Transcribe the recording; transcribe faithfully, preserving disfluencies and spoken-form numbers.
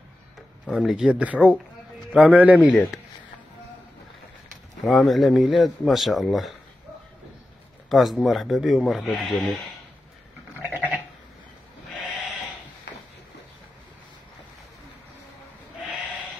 راهم لك يدفعوا، راهم على ميلاد، راهم على ميلاد ما شاء الله. قاصد مرحبا به ومرحبا بالجميع.